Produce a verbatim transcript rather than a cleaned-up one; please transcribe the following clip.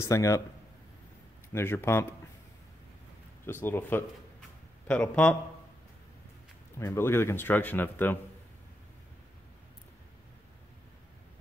Thing up. And there's your pump. Just a little foot pedal pump. I mean, but look at the construction of it though.